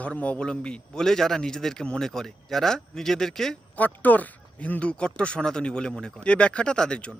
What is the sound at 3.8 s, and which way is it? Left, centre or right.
Speech, left.